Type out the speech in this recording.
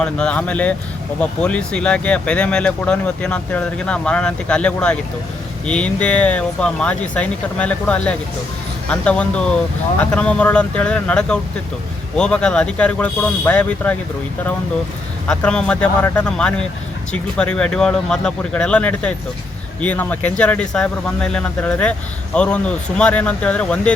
ಆಮೇಲೆ ಒಬ್ಬ ಪೊಲೀಸ್ ಇಲಾಖೆಯ ಪೆದೆ ಮೇಲೆ ಕೂಡ ಇವತ್ತೇನಂತ ಹೇಳಿದ್ರಿಗಿನ ಮರಣಾಂತಿಕ ಹಲ್ಲೆ ಕೂಡ ಆಗಿತ್ತು. ಈ ಹಿಂದೆ ಒಬ್ಬ ಮಾಜಿ ಸೈನಿಕರ ಮೇಲೆ ಕೂಡ ಹಲ್ಲೆ ಆಗಿತ್ತು. ಅಂಥ ಒಂದು ಅಕ್ರಮ ಮರಳು ಅಂತ ಹೇಳಿದ್ರೆ ನಡಕ ಹುಟ್ಟುತ್ತಿತ್ತು. ಹೋಗ್ಬೇಕಾದ್ರೆ ಅಧಿಕಾರಿಗಳು ಕೂಡ ಒಂದು ಭಯಭೀತರಾಗಿದ್ದರು. ಈ ಥರ ಒಂದು ಅಕ್ರಮ ಮದ್ಯ ಮಾರಾಟ ನಮ್ಮ ಮಾನ್ವಿ, ಚಿಗ್ಲಪರಿವಿ, ಅಡಿವಾಳು, ಮದ್ಲಾಪುರಿ ಕಡೆ ಎಲ್ಲ ನಡೀತಾ ಇತ್ತು. ಈ ನಮ್ಮ ಕೆಂಚರೆಡ್ಡಿ ಸಾಹೇಬರು ಬಂದ ಮೇಲೆ ಏನಂತ ಹೇಳಿದ್ರೆ, ಅವರು ಒಂದು ಸುಮಾರು ಏನಂತ ಹೇಳಿದ್ರೆ ಒಂದೇ.